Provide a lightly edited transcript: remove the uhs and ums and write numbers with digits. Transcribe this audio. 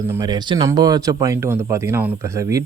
இந்த மாதிரி ஆயிடுச்சு. நம்ம வச்ச பாயிண்ட்டு வந்து பார்த்திங்கன்னா ஒன்றும் பெருசாக வீட்.